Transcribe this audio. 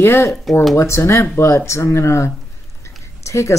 It or what's in it, but I'm gonna take a